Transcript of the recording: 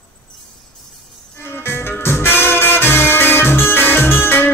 (no speech)